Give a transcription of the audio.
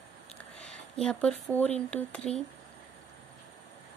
यहाँ पर 4 इंटू 3।